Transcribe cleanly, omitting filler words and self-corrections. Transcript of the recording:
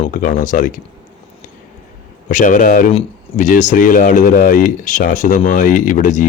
നമുക്ക് കാണാൻ സാധിക്കും. പക്ഷെ അവരാരും വിജയശ്രീലാളിതരായി ശാശ്വതമായി ഇവിടെ